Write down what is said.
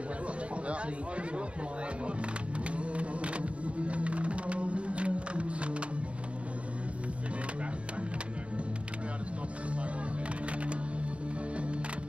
Obviously, people apply.